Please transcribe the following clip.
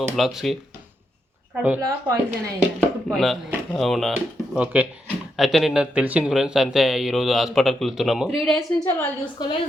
బ్లాగ్స్కి. కడుపులో పాయిజన్ అయింది, food poison. అవునా, ఓకే. అయితే నిన్న తెలిసింది ఫ్రెండ్స్, అంతే ఈరోజు హాస్పిటల్కి వెళ్తున్నాము. 3 డేస్ నుంచి వాళ్ళు చూసుకోలేదు.